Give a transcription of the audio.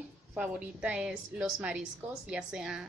Favorita es los mariscos, ya sea.